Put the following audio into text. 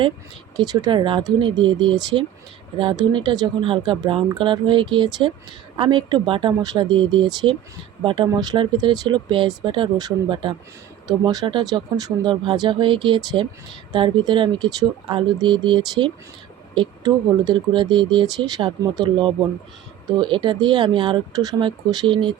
কিছুটা রাঁধুনি দিয়ে দিয়েছি। রাঁধুনিটা যখন হালকা ব্রাউন কালার হয়ে গিয়েছে, আমি একটু বাটা মশলা দিয়ে দিয়েছি। বাটা মশলার ভিতরে ছিল পেঁয়াজ বাটা, রসুন বাটা। তো মশলাটা যখন সুন্দর ভাজা হয়ে গিয়েছে, তার ভিতরে আমি কিছু আলু দিয়ে দিয়েছি, একটু হলুদের গুঁড়া দিয়ে দিয়েছি, স্বাদ মতো লবণ। তো এটা দিয়ে আমি আর একটু সময় কষিয়ে নিচ্ছি।